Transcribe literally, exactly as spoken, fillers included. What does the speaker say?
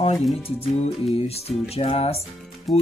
All you need to do is to just put